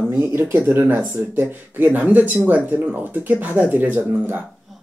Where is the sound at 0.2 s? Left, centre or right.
Right.